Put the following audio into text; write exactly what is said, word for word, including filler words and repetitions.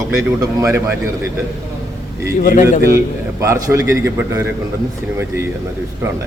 Chocolate കുട്ടപ്പന്മാരെ മാറ്റി നിർത്തിയിട്ട് ഈ ജീവിതത്തിൽ പാർശ്വവൽക്കരിക്കപ്പെട്ടവരെ കൊണ്ടൊന്ന് സിനിമ ചെയ്യുക എന്നൊരു ഇഷ്ടമുണ്ടായിരുന്നു.